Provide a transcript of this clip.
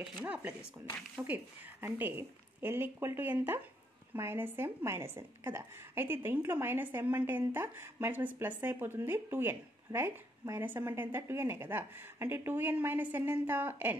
Apply చేసుకుందాం. Okay, అంటే L equal to ఎంత? Minus M minus ఎన్ కదా. అయితే దీంట్లో మైనస్ ఎం అంటే ఎంత? Minus minus plus అయిపోతుంది, 2n, right? Minus M అంటే ఎంత? 2n కదా. అంటే 2n minus ఎన్ ఎంత? ఎన్.